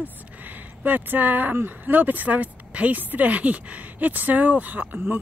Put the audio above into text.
But a little bit slower pace today. It's so hot and muggy.